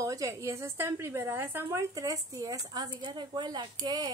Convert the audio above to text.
Oye, y eso está en Primera de Samuel 3:10, así que recuerda que